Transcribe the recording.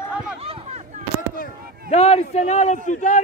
Dari se na loptu, dari.